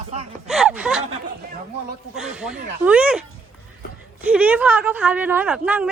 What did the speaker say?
สร้างกระแสกูอีกแล้วเดี๋ยวงวดรถกูก็ไม่พ้นอีกอ่ะ อุ้ย ทีนี้พ่อก็พาเมียน้อยแบบนั่ง